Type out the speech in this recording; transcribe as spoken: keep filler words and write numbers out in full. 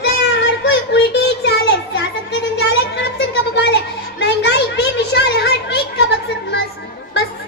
हर कोई उल्टी चाल है, सियासत का जंजाल है, करप्शन का बवाल है, महंगाई बेमिसाल है, हर एक का मकसद बस।